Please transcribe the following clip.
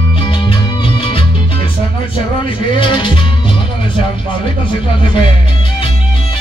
Esta noche Rolly Mix, la banda de San Pablito Citlaltepec.